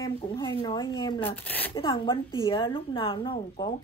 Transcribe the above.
Em cũng hay nói anh em là cái thằng bắn tỉa lúc nào nó cũng có.